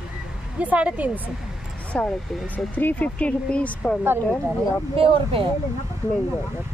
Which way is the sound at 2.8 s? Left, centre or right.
Left.